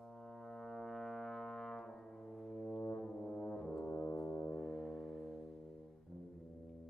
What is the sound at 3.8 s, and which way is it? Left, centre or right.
Brass instrument, left.